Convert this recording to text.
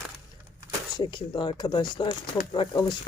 Bu şekilde arkadaşlar, toprak alışmış.